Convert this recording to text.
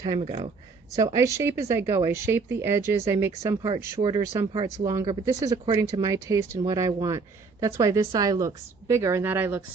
Time ago. So I shape as I go. I shape the edges. I make some parts shorter, some parts longer, but this is according to my taste and what I want. That's why this eye looks bigger and that eye looks